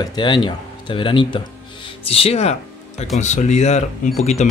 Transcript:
Este año, este veranito. Si llega a consolidar un poquito.